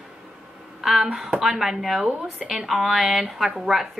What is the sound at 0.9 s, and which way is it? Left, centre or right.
Speech, centre.